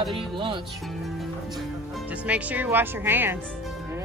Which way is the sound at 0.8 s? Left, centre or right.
Centre.